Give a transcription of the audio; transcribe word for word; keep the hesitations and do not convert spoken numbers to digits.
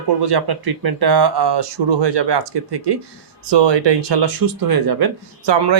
করবো যে আপনার ট্রিটমেন্টটা শুরু হয়ে যাবে আজকের থেকেই। সো এটা ইনশাল্লাহ সুস্থ হয়ে যাবেন। সো আমরা।